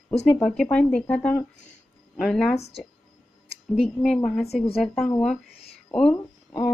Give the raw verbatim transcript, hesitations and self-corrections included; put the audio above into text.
उसने पोर्क्यूपाइन देखा था लास्ट वीक में वहाँ से गुजरता हुआ और।